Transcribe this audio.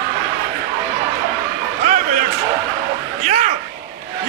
Ajmo, Jakša! Jao!